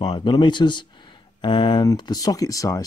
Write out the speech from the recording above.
5mm, and the socket size